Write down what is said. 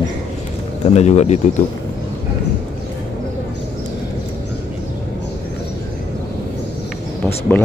Tenda juga ditutup. Pas.